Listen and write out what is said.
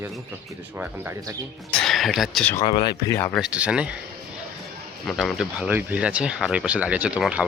তো কিছু সময় এখন দাঁড়িয়ে থাকি। এটা হচ্ছে সকালবেলায় ভিড় হাবড়া স্টেশনে, মোটামুটি ভালোই ভিড় আছে। আর ওই পাশে দাঁড়িয়ে আছে তোমার হাবড়া।